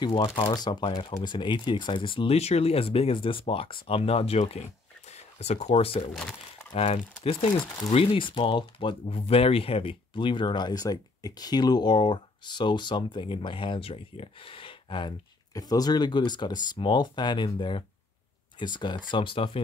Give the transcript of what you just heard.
Watt power supply at home. It's an ATX size. It's literally as big as this box. I'm not joking. It's a Corsair one. And this thing is really small, but very heavy. Believe it or not, it's like a kilo or so something in my hands right here. And it feels really good. It's got a small fan in there. It's got some stuff in.